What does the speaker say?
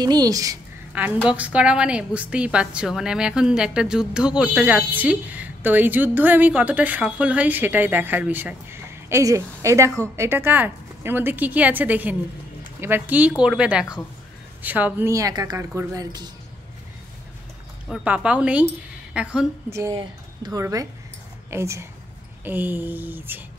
জিনিস আনবক্স করা মানে বুঝতেই পারছো, মানে আমি এখন একটা যুদ্ধ করতে যাচ্ছি। তো এই যুদ্ধ আমি কতটা সফল হই সেটাই দেখার বিষয়। এই যে, এই দেখো, এটা কার, এর মধ্যে কি কি আছে দেখে নি। এবার কি করবে দেখো, সব নিয়ে একাকার করবে আর কি। ওর পাপাও নেই এখন যে ধরবে। এই যে, এই যে।